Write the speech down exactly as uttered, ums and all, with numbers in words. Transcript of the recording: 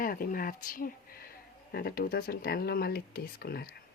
అది మార్చి అదే two thousand టెన్లో మళ్ళీ ఇది తీసుకున్నారు.